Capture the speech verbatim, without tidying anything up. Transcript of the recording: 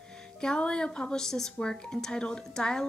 Galileo published this work entitled Dialogue.